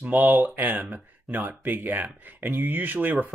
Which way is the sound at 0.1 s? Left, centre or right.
Right.